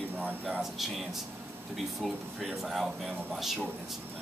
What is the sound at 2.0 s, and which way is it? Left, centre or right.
Speech, centre.